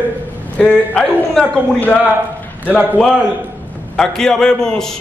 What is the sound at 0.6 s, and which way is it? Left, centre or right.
A man's voice, centre.